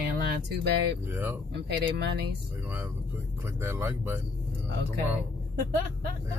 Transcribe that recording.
In line too, babe. Yep. And pay their monies. They're gonna have to click that like button. You know, Okay. They